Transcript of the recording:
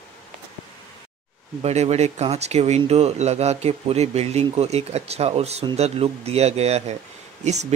बड़े-बड़े कांच के विंडो लगा के पूरे बिल्डिंग को एक अच्छा और सुंदर लुक दिया गया है। इस।